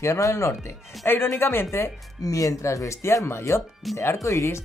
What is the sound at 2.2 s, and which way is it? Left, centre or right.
Speech, left.